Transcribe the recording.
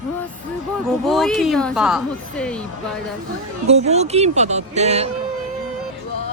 うわ、すごい。ごぼうキンパ。食物繊維いっぱいだし。ごぼうキンパだって。